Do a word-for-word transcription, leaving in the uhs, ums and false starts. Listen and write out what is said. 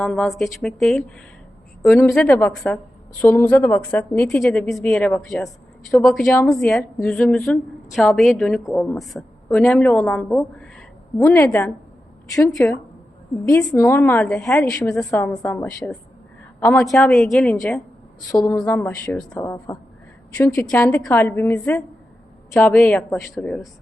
Vazgeçmek değil. Önümüze de baksak, solumuza da baksak neticede biz bir yere bakacağız. İşte o bakacağımız yer yüzümüzün Kabe'ye dönük olması. Önemli olan bu. Bu neden? Çünkü biz normalde her işimize sağımızdan başlarız. Ama Kabe'ye gelince solumuzdan başlıyoruz tavafa. Çünkü kendi kalbimizi Kabe'ye yaklaştırıyoruz.